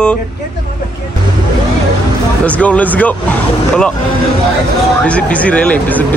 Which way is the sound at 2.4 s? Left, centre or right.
Centre.